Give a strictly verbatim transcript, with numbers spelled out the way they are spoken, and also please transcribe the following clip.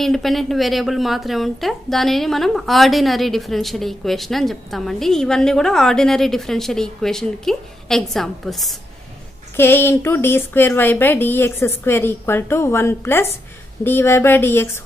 Independent variable మాత్రమే ఉంటే దానిని మనం ordinary differential equation అని చెప్తామండి. ఇవన్నీ కూడా ordinary differential ఈక్వేషన్కి examples. K into d square y by dx square equal to one plus dy by dx.